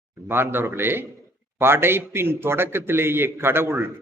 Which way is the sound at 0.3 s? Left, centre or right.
Right.